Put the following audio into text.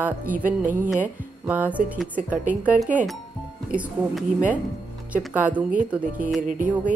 Even नहीं है वहाँ से ठीक से कटिंग करके इसको भी मैं चिपका दूँगी। तो देखिए ये रेडी हो गई।